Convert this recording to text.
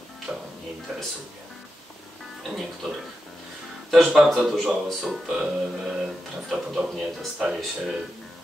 To nie interesuje niektórych. Też bardzo dużo osób prawdopodobnie dostaje się.